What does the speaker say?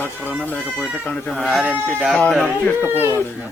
Doctor అన్నా లేకపోతే కనీసం RMP doctor. తీసుకుపోవాలి ఇక.